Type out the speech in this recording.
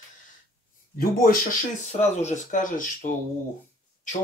Любой шашист сразу же скажет, что у